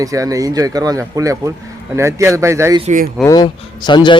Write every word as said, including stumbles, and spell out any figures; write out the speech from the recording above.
છે અને એન્જોય કરવાનું છે ફૂલે ફૂલ. અને અત્યારે ભાઈ જાવી છીએ હું, સંજય.